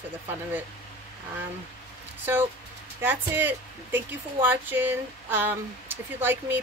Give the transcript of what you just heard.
For the fun of it. So that's it. Thank you for watching. If you like me,